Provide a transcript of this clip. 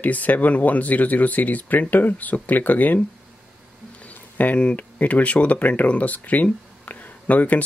Is 7100 series printer. So click again and it will show the printer on the screen. Now you can